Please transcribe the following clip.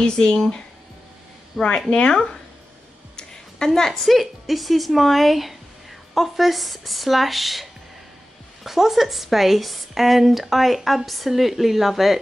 Using right now. And that's it. This is my office slash closet space, and I absolutely love it.